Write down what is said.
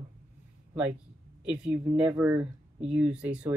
Like, if you've never used a